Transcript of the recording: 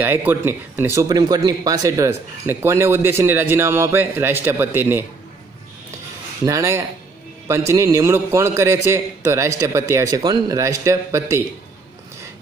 હાઈકોર્ટની અને સુપ્રીમ કોર્ટની 65 વર્ષ. અને કોને ઉદ્દેશીને રાજીનામું આપે? રાષ્ટ્રપતિને. નાણાં પંચની નિમણૂક કોણ કરે છે? તો રાષ્ટ્રપતિ આવશે. કોણ? રાષ્ટ્રપતિ.